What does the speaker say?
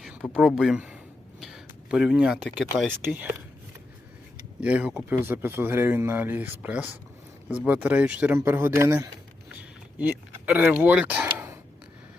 Попробуємо порівняти китайський. Я його купив за 500 гривень на AliExpress з батареєю 4 Ах. І Revolt.